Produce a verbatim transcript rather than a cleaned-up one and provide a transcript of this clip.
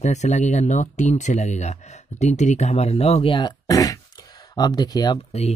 से लगेगा, नौ तीन से लगेगा, तो तीन तीन का हमारा नौ हो गया। अब देखिए अब।